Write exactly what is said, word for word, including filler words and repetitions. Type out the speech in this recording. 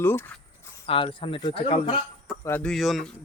আর সামনেটা হচ্ছে কালু। ওরা দুইজন।